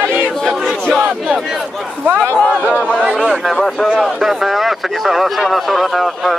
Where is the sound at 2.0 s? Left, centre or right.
Right.